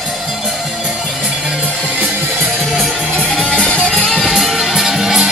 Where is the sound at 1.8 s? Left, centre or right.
Right.